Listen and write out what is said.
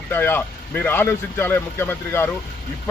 ఉంటాయా? మీరు ఆలోచించాలి ముఖ్యమంత్రి గారు.